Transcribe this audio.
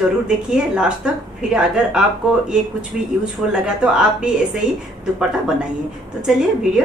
जरूर देखिए लास्ट तक। फिर अगर आपको ये कुछ भी यूजफुल लगा तो आप भी ऐसे ही दुपट्टा बनाइए। तो चलिए वीडियो।